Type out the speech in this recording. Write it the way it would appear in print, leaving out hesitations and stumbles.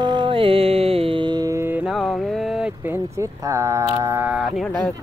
Ôi, ꞌnọng ơi, pên chứ thả ꞌnéo đaư.